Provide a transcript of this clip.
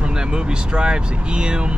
From that movie Stripes, the EM.